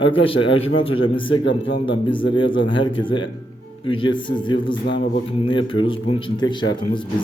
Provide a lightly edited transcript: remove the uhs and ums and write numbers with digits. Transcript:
Arkadaşlar, Ercüment Hocam Instagram kanalından bizlere yazan herkese ücretsiz yıldızname bakımını yapıyoruz. Bunun için tek şartımız